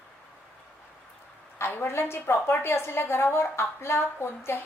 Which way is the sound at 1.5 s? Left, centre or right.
Left.